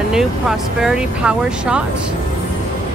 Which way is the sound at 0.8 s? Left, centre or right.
Centre.